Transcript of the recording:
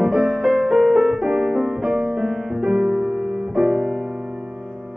(no speech)